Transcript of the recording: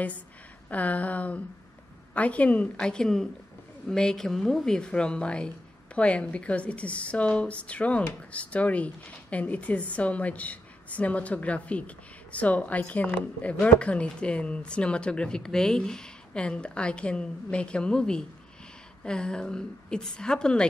I can make a movie from my poem because it is so strong story and it is so much cinematographic. So I can work on it in cinematographic way, and I can make a movie. It's happened like.